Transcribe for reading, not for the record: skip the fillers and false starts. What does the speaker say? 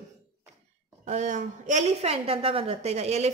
Elephant ಅಂತ ಬರುತ್ತೆ. ಈಗ.